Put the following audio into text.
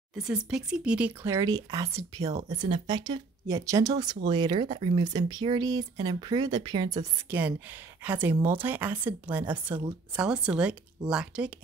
This is Pixi Beauty Clarity Acid Peel. It's an effective yet gentle exfoliator that removes impurities and improves the appearance of skin. It has a multi-acid blend of salicylic, lactic,